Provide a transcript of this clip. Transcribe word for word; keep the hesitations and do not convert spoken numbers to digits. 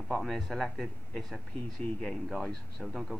Bottom here selected, it's a P C game, guys, so don't go.